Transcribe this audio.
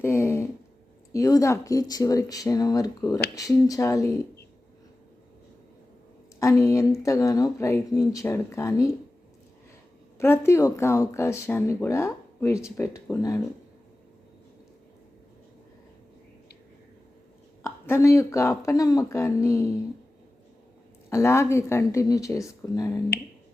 అయితే యూదాకి చివరి క్షణం వరకు రక్షించాలి అని ఎంతగానో ప్రయత్నించాడు. కానీ ప్రతి ఒక్క అవకాశాన్ని కూడా విడిచిపెట్టుకున్నాడు. తన యొక్క అపనమ్మకాన్ని అలాగే కంటిన్యూ చేసుకున్నాడండి.